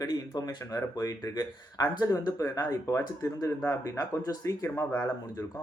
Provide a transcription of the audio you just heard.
Information வேற போயிட்டு இருக்கு. அஞ்சலி வந்து பார்த்தீங்கன்னா இப்போவாச்சும் திருந்திருந்தா அப்படின்னா கொஞ்சம் சீக்கிரமா வேலை முடிஞ்சிருக்கும்.